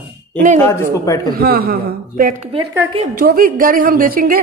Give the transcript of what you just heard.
एक था जिसको पैट करके। हाँ, पैट करके जो भी गाड़ी हम बेचेंगे।